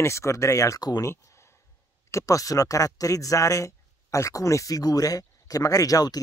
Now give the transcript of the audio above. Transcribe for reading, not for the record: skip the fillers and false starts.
Ne scorderei alcuni che possono caratterizzare alcune figure che magari già